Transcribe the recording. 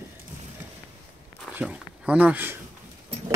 Zo, harnas.